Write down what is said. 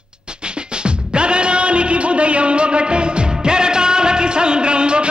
గగనానికి ఉదయం ఒకటే, కెరటాలకి సంద్రం ఒకటే.